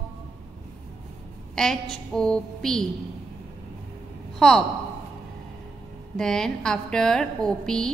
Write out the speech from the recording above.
H O P, hop. Then after O P.